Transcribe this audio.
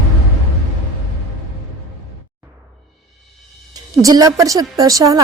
जिल्हा परिषद प्रशाला.